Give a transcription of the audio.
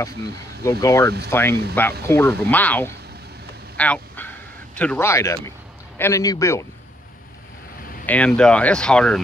Little guard thing about a quarter of a mile out to the right of me, and a new building. And it's hotter than